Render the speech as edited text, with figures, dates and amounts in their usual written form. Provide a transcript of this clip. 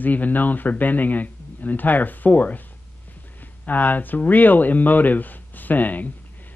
Even known for bending an entire fourth. It's a real emotive thing.